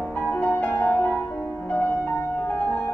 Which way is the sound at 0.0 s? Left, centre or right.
Centre.